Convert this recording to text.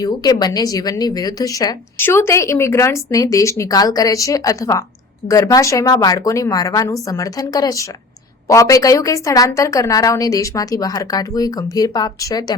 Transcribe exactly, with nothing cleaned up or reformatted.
કે બંને જીવનની વિરુદ્ધ છે. શું તે ઇમિગ્રન્ટ્સને દેશ નિકાલ કરે છે અથવા ગર્ભાશયમાં બાળકોને મારવાનું સમર્થન કરે છે? પોપે કહ્યું કે સ્થળાંતર કરનારાઓને દેશમાંથી બહાર કાઢવું એ ગંભીર પાપ છે.